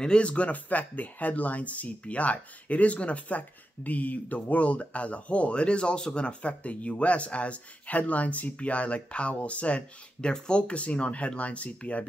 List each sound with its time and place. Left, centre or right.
0.0 s speech: left